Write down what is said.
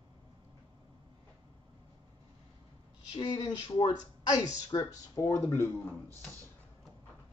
Jaden Schwartz, Ice Scripts for the Blues.